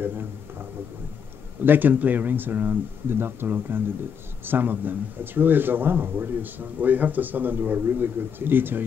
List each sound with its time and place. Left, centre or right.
1.6 s speech: right